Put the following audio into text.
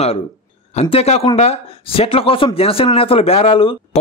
అంతేకాకుండా సీట్ల కోసం జనసేన నేతల బేరాలు,